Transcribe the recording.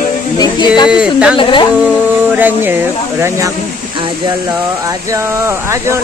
देखिए काफी सुंदर लग रहा है।